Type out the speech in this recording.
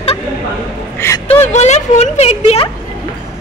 तू बोले फोन फेंक दिया।